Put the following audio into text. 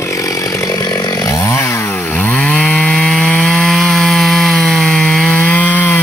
(no speech)